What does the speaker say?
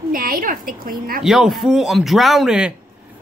Nah, you don't have to clean that. Yo, fool, I'm drowning.